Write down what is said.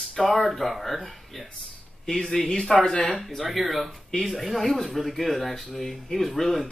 Skarsgård. Yes. He's Tarzan. He's our hero. He was really good actually. He was real.